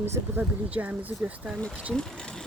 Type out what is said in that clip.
Bulabileceğimizi göstermek için.